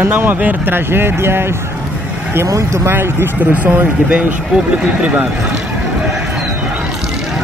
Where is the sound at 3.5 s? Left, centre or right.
Right.